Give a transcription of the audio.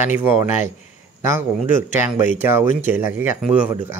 Carnival này nó cũng được trang bị cho quý anh chị là cái gạt mưa và được.